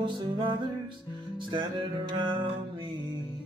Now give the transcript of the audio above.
Of others standing around me.